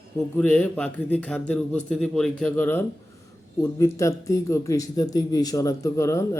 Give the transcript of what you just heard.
পুকুরে প্রাকৃতিক খাদ্যের উপস্থিতি পরীক্ষাকরণ, উদ্ভিদতাত্ত্বিক ও কৃষিতাত্ত্বিক বীজ শনাক্তকরণ।